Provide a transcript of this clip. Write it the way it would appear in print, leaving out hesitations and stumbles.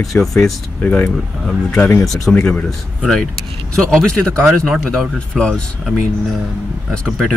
You have faced regarding driving at so many kilometers? Right. So obviously the car is not without its flaws. I mean, as compared to